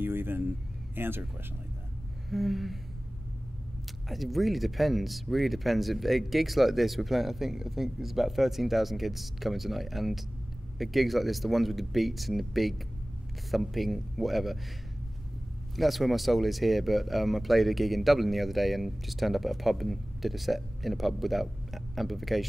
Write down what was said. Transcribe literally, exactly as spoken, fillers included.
You even answer a question like that? Um, it really depends. Really depends. At, at gigs like this, we're playing. I think I think there's about thirteen thousand kids coming tonight, and at gigs like this, the ones with the beats and the big thumping whatever, that's where my soul is here. But um, I played a gig in Dublin the other day and just turned up at a pub and did a set in a pub without amplification.